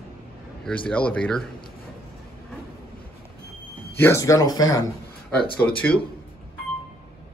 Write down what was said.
Here's the elevator. Yes, we got no fan. All right, let's go to 2.